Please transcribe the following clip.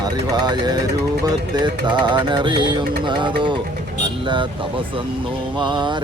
അറിവായ രൂപത്തെ താനറിയുന്നതോ നല്ല തപസ്സെന്നു.